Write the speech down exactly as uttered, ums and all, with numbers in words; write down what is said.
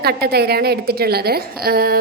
കട്ട തൈരാണ് എടുത്തിട്ടുള്ളത്.